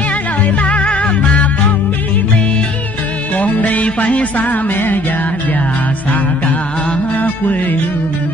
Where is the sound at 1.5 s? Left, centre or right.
Left.